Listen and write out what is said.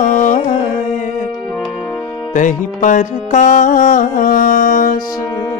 तही परकाश।